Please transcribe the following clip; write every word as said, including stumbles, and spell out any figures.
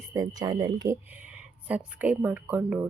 ನನ್ನ ಚಾನಲ್ಗೆ ಸಬ್ಸ್ಕ್ರೈಬ್ ಮಾಡ್ಕೊಂಡು ನೋಡಿ.